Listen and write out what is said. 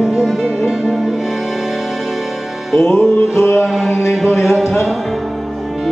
O, Doamne, voia Ta.